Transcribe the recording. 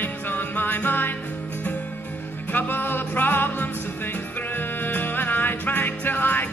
On my mind, a couple of problems to think through, and I drank till I